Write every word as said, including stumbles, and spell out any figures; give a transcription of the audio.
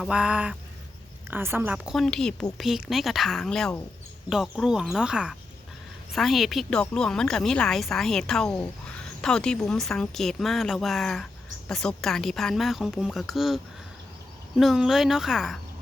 ว่า อ่าสำหรับคนที่ปลูกพริกในกระถางแล้วดอกร่วงเนาะค่ะ สาเหตุพริกดอกร่วงมันก็มีหลายสาเหตุเท่าเท่าที่บุ๋มสังเกตมาแล้วว่าประสบการณ์ที่ผ่านมาของบุ๋มก็คือ หนึ่งเลยเนาะค่ะ